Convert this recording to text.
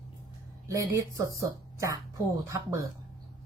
เลดิสสดๆ จากภูทับเบิก